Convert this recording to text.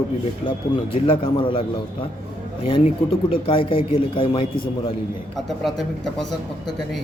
आरोपी भेटला, पूर्ण जिल्हा कामाला लागला होता. यांनी कुठं कुठं काय काय केलं, काय माहिती समोर आलेली आहे? आता प्राथमिक तपासात फक्त त्याने.